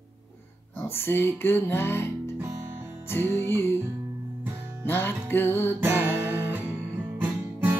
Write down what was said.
I'll say goodnight to you, not goodbye.